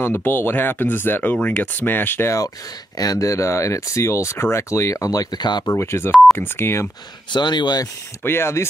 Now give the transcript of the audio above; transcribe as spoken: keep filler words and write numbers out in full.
On the bolt, what happens is that O-ring gets smashed out and it uh, and it seals correctly, unlike the copper, which is a fucking scam. So anyway, but yeah, these